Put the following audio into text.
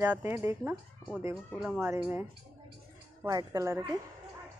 जाते हैं देखना। वो देखो फूल हमारे में वाइट कलर के।